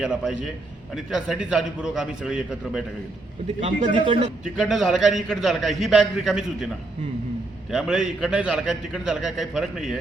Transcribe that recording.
केला पाहिजे आणि त्यासाठी जाणीवपूर्वक आम्ही सगळे एकत्र बैठका घेतो. पण ते कामकाज इकडनं तिकडनं झालं काय आणि इकडनं झालं काय, ही बँक रिकामीच होती ना. त्यामुळे इकडनं झालं काय, तिकडनं झालं काय, काही फरक नाही आहे.